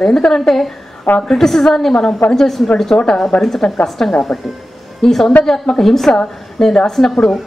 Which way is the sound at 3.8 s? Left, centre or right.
Centre.